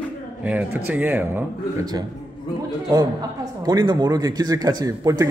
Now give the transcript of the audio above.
예, 특징이에요. 그렇죠. 아파서. 본인도 모르게 기적같이 볼때기.